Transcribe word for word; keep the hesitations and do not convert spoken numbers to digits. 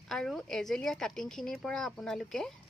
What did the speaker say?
আৰু এজেলিয়া কাটিংখিনিৰ পৰা আপোনালোকে।